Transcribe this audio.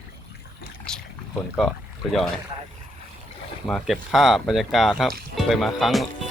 คนก็ทยอย มาเก็บภาพบรรยากาศครับ เคยมาครั้ง